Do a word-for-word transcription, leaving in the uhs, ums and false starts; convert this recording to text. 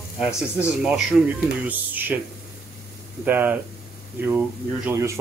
Uh, since this is mushroom, you can use shit that you usually use for.